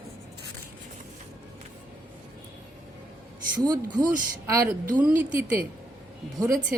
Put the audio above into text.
সুদ, ঘুষ আর দুর্নীতিতে ভরেছে।